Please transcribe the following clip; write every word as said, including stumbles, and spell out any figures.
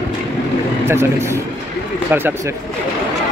Ten seconds. About to step to six.